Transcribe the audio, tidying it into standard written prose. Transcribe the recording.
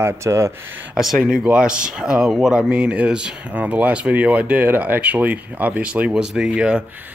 I say new glass. What I mean is the last video I did actually obviously was the